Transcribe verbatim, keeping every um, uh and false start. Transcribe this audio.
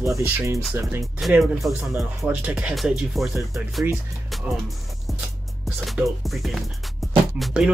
Love his streams, everything. Today we're gonna focus on the Logitech headset G four thirty-threes. Um, some dope freaking. But